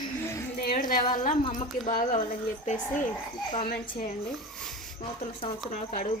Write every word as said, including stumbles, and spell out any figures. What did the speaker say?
దేవుడి దయ వల్ల మా అమ్మకి బాగా అవ్వాలని చెప్పేసి కామెంట్ చేయండి. నూతన సంవత్సరంలోకి అడుగు.